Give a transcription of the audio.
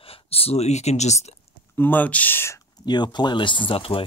So you can just merge your playlists that way.